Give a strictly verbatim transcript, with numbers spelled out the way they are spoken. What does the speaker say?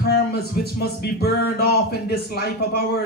Karmas which must be burned off in this life of ours.